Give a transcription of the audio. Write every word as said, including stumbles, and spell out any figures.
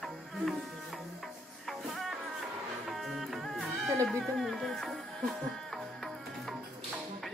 Kalabitan mo guys.